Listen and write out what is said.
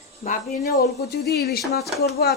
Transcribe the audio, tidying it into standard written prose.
ভাপিয়ে নিয়ে ওলকচু দিয়ে ইলিশ মাছ করবো।